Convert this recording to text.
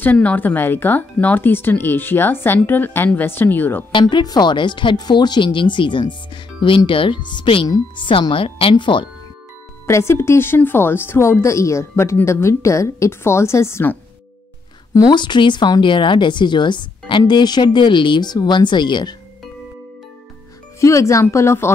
North America, Northeastern Asia, Central and Western Europe. Temperate forest had four changing seasons: winter, spring, summer and fall. Precipitation falls throughout the year, but in the winter it falls as snow. Most trees found here are deciduous and they shed their leaves once a year. Few examples of